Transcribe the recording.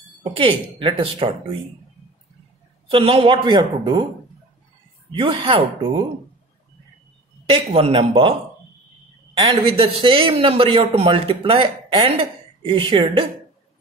Okay, let us start doing. So now what we have to do, you have to take one number and with the same number you have to multiply and you should